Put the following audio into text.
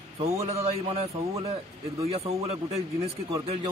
ସବୁବେଲେ ଦାଦା, ଇ ମାନେ ସବୁବେଲେ ଏକ ଦଇଆ, ସବୁବେଲେ ଗୁଟେ ଜିନିଷ୍ କେ କରତେ।